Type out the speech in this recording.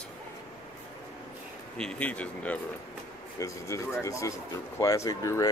He just never. This is the classic Durag.